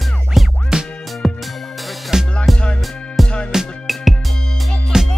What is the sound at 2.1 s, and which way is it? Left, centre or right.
Music, centre.